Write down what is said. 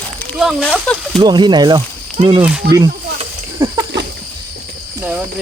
ร่วงแล้ว ล่วงที่ไหนแล้วนู่นๆบิน ไหนมัน